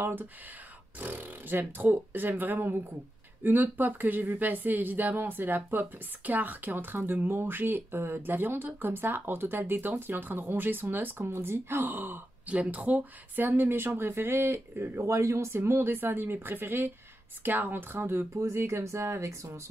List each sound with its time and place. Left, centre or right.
0.0 s speech: right